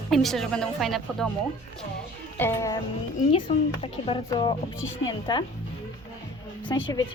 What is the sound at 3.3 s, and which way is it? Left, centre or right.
A woman's voice, left.